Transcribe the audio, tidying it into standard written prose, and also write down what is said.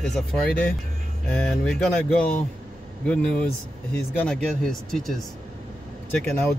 It's a Friday and we're gonna go. Good news, he's gonna get his stitches taken out.